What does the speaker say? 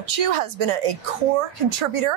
Chew has been a core contributor.